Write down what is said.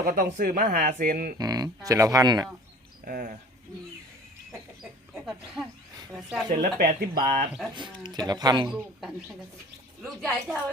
ก็ต้องซื้อมาหาเซน เส้นละพันอ่ะ เออ เส้นละ80 บาท เส้นละพัน ลูกกัน ลูกชายเจ้า